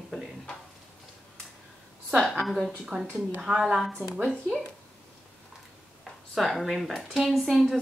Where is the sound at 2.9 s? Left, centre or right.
Centre.